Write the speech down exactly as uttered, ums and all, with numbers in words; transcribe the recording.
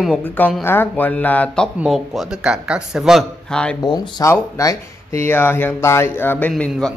Một cái con ác gọi là top một của tất cả các server hai bốn sáu đấy. Thì uh, hiện tại uh, bên mình vẫn.